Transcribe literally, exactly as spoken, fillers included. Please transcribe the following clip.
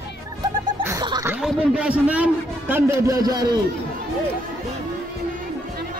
Walaupun kelas enam kan udah diajari.